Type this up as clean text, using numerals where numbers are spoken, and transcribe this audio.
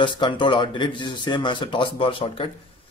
Press Ctrl Alt Delete, which is the same as a taskbar shortcut.